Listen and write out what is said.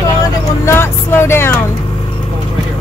It will not slow down.